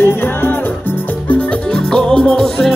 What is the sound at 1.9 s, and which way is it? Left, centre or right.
Music, centre.